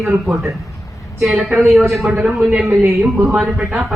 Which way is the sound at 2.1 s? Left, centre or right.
Centre.